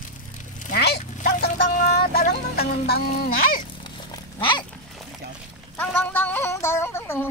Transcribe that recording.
Nhảy, tăng tăng tăng tăng tăng tăng tăng nhảy. Nhảy. Tăng tăng tăng tăng tăng tăng.